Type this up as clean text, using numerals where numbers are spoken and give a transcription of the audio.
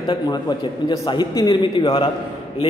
घटक महत्त्वाचे आहेत. म्हणजे साहित्य निर्मिती व्यवहारात.